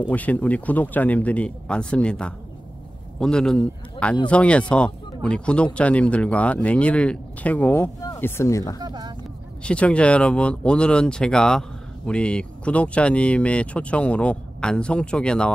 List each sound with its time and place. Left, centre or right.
0.1 s speech: centre
8.7 s a sound: centre
9.6 s speech: centre